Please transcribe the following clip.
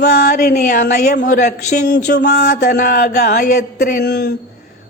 వారిని అనయము రక్షించు మాతనా గాయత్రిన్.